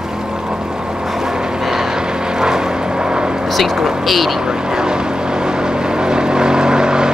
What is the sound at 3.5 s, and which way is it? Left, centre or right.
Vehicle, centre.